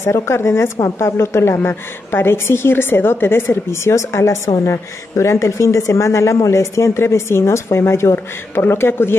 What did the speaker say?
Lázaro Cárdenas, Juan Pablo Tolama, para exigir se dote de servicios a la zona. Durante el fin de semana la molestia entre vecinos fue mayor, por lo que acudieron.